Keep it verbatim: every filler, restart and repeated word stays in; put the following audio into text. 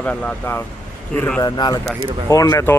Kävellään täällä. Hirveä nälkä, hirveä Onneton.